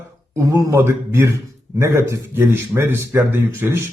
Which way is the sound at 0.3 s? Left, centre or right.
Right.